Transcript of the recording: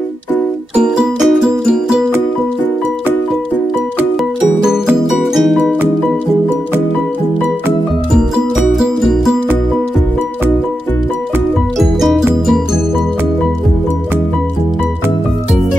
(no speech)